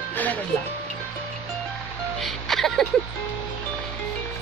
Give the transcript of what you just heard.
Ano ba?